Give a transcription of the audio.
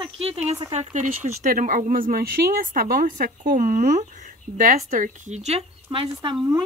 Aqui tem essa característica de ter algumas manchinhas, tá bom? Isso é comum desta orquídea, mas está muito